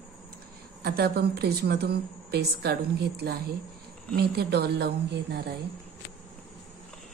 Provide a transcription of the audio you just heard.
आता आपण फ्रीजमधून पेस्ट काढून घेतला आहे. मी इथे डॉल लावून घेणार आहे.